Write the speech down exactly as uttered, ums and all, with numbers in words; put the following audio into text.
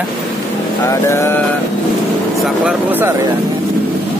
Ada saklar pulsar ya.